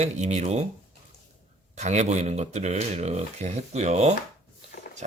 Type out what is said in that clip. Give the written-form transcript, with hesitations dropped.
임의로 강해 보이는 것들을 이렇게 했고요. 자,